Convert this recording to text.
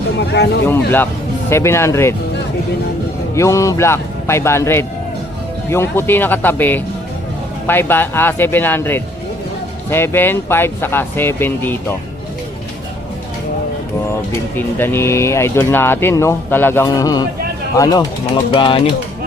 Ito magkano? Yung black, 700. 700. Yung black, 500. Yung puti na katabi, 5, 700. 7, 5, saka 7 dito. Oh, bintinda ni idol natin, no? Talagang, ano, mga brand new.